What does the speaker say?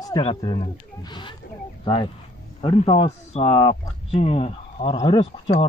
Газар байна гэж байна. За, 25-аас 30 20-оос 30.